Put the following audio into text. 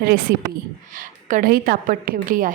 Recipe. कढई तापत ठेवली आहे.